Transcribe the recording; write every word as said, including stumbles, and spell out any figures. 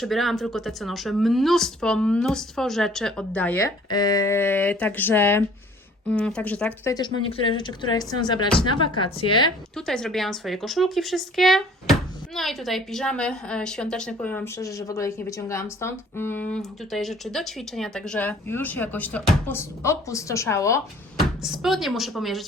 Przebierałam tylko te, co noszę. Mnóstwo, mnóstwo rzeczy oddaję. Yy, także... Mm, Także tak, tutaj też mam niektóre rzeczy, które chcę zabrać na wakacje. Tutaj zrobiłam swoje koszulki wszystkie. No i tutaj piżamy e, świąteczne, powiem Wam szczerze, że w ogóle ich nie wyciągałam stąd. Mm, tutaj rzeczy do ćwiczenia, także już jakoś to opust- opustoszało. Spodnie muszę pomierzyć.